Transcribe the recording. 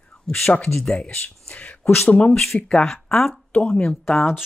Um choque de ideias. Costumamos ficar atormentados.